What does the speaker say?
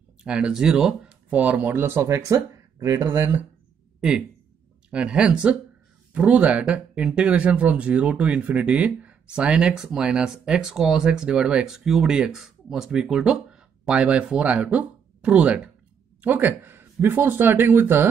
and 0 for modulus of x greater than a, and hence prove that integration from 0 to infinity sin x minus x cos x divided by x cube dx must be equal to pi by 4. I have to prove that. Okay, before starting with